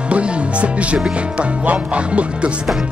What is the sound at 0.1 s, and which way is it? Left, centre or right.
Speech, right.